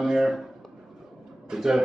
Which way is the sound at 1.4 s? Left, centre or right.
Centre.